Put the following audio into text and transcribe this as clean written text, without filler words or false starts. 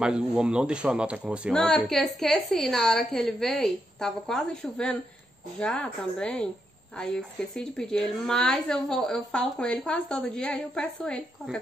Mas o homem não deixou a nota com você ontem. Não, é porque eu esqueci na hora que ele veio, tava quase chovendo já também. Aí eu esqueci de pedir ele, mas eu falo com ele quase todo dia, aí eu peço ele.